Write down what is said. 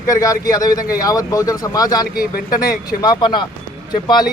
గారికి, అదేవిధంగా యావత్ బహుజన సమాజానికి వెంటనే క్షమాపణ చెప్పాలి.